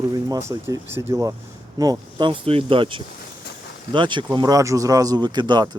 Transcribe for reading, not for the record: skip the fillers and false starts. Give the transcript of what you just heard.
Уровень масла, ті всі діла. Но там стоїть датчик. Датчик вам раджу зразу викидати.